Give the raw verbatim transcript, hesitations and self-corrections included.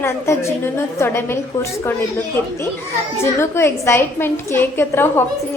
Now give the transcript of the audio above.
ಅಂತ ಜುನುನು ತೊಡೆ ಮೇಲೆ ಕೂರಿಸ್ಕೊಂಡಿದ್ಲು ಕೀರ್ತಿ. ಜುನುಗೂ ಎಕ್ಸೈಟ್ಮೆಂಟ್, ಕೇಕ್ ಹತ್ರ ಹೋಗ್ತೀನಿ.